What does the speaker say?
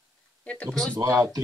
Это просто. Допустим, 2, 3.